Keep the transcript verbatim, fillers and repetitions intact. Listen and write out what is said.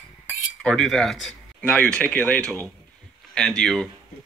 Or do that. Now you take a ladle and you.